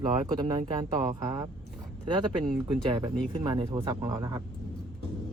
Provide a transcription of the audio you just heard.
ร้อยกดดำเนินการต่อครับ จะเป็นกุญแจแบบนี้ขึ้นมาในโทรศัพท์ของเรานะครับ